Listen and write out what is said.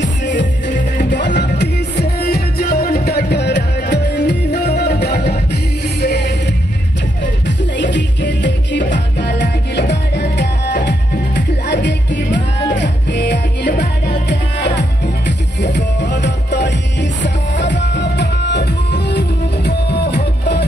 गलती से ये जान टकरा गई हो गलती से। लड़की के देखी पागा लागिल बड़का, लागे कि भांग खा के आगिल बड़का। करत इशारा बारू।